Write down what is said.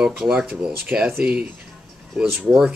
Collectibles. Kathy was working.